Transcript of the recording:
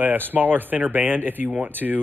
A smaller, thinner band if you want to